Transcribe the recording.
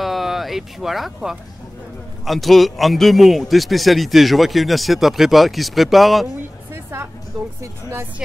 Et puis voilà quoi. En deux mots, tes spécialités. Je vois qu'il y a une assiette à préparer, qui se prépare. Oui, c'est ça. Donc c'est une assiette.